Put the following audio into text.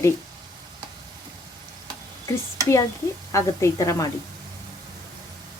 ಕ್ರಿಸ್ಪಿಯಾಗಿ ಆಗುತ್ತೆ ಈ ಥರ ಮಾಡಿ.